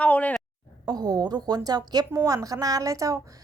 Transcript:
าเลยนะ โอ้โห ทุกคนเจ้า เก็บม่วนขนาดเลยเจ้า